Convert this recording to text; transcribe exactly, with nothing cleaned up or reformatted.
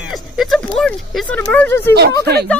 It's important. It's an emergency. We're all gonna die.